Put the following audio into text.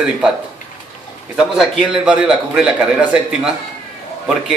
De Impacto. Estamos aquí en el barrio La Cumbre de la Carrera Séptima porque